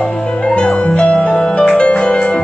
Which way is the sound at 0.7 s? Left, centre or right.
Left.